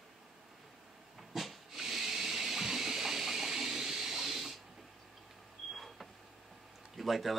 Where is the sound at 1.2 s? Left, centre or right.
Centre.